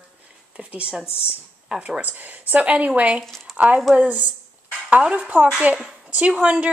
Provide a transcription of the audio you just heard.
50 cents afterwards. So anyway, I was out of pocket 200.